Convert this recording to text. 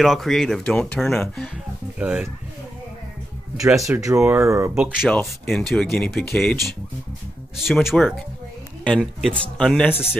Get all creative. Don't turn a dresser drawer or a bookshelf into a guinea pig cage. It's too much work, and it's unnecessary.